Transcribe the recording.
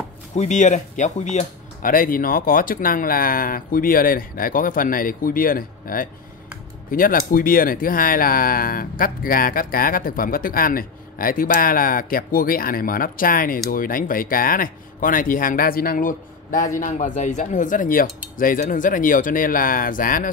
Khui bia đây, kéo khui bia. Ở đây thì nó có chức năng là khui bia đây này. Đấy, có cái phần này để khui bia này. Đấy. Thứ nhất là khui bia này, thứ hai là cắt gà, cắt cá, cắt thực phẩm, cắt thức ăn này. Đấy, thứ ba là kẹp cua ghẹ này, mở nắp chai này, rồi đánh vẩy cá này. Con này thì hàng đa di năng luôn, đa di năng và dày dẫn hơn rất là nhiều, dày dẫn hơn rất là nhiều, cho nên là giá nó.